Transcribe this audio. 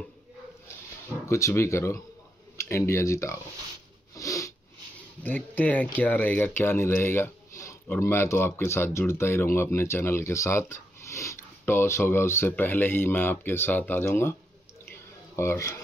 कुछ भी करो, इंडिया जिताओ। देखते हैं क्या रहेगा क्या नहीं रहेगा। और मैं तो आपके साथ जुड़ता ही रहूँगा अपने चैनल के साथ। टॉस होगा उससे पहले ही मैं आपके साथ आ जाऊँगा। और।